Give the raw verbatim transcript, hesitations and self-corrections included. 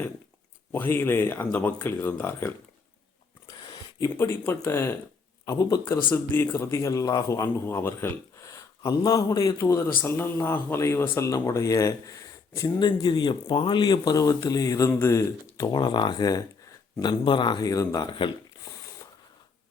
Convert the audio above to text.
வகையிலே அந்த மக்கள் இருந்தார்கள். இப்படிப்பட்ட அபுபக்கர் சித்திக் ரதியல்லாஹு அன்ஹு அவர்கள் அல்லாஹுடைய தூதர் ஸல்லல்லாஹு அலைஹி வஸல்லமுடைய சின்னஞ்சிறிய பாலிய பருவத்திலே இருந்து தோழராக, நண்பராக இருந்தார்கள்.